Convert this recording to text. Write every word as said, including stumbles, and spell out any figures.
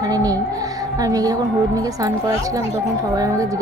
এখানে নেই। আর মেয়েকে যখন হলুদ মেখে স্নান করাচ্ছিলাম, তখন সবাই আমাকে।